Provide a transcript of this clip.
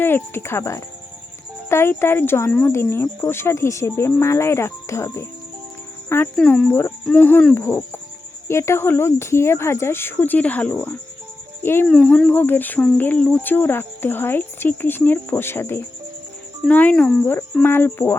একটি খাবার, তাই তার জন্মদিনে প্রসাদ হিসেবে মালাই রাখতে হবে। 8 নম্বর মোহনভোগ। এটা হলো ঘিয়ে ভাজা সুজির হালুয়া। এই মোহনভোগের সঙ্গে লুচিও রাখতে হয় শ্রীকৃষ্ণের প্রসাদে। 9 নম্বর মালপোয়া।